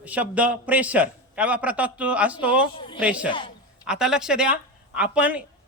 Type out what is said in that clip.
शब्द प्रेशर. काय वापरत असतो? प्रेशर. आता लक्ष द्या, आपण.